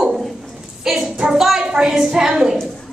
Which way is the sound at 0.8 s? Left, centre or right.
Centre.